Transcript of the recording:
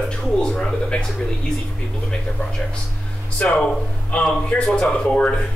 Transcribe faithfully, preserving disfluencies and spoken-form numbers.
Of tools around it that makes it really easy for people to make their projects. So um, here's what's on the board.